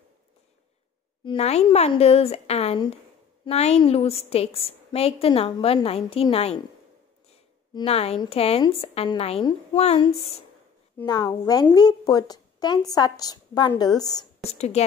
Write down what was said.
9 bundles and 9 loose sticks make the number 99. 9 tens and 9 ones. Now when we put 10 such bundles together,